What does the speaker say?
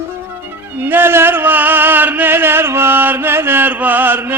Neler var, neler var, neler var.